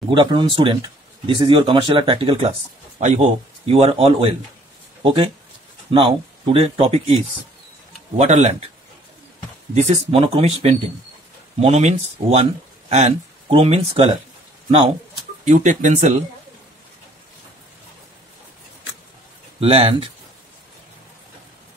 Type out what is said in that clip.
Good afternoon student, this is your commercial and practical class. I hope you are all well. Okay, now today topic is waterland. This is monochromic painting. Mono means one and chrome means color. Now you take pencil, land.